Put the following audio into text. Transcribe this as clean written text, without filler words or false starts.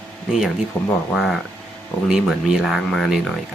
นี่อย่างที่ผมบอกว่าองค์นี้เหมือนมีล้างมาหน่อยๆ